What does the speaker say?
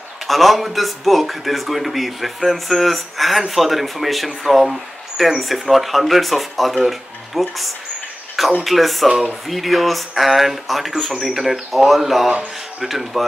Along with this book, there is going to be references and further information from tens, if not hundreds of other books, countless videos and articles from the internet, all written by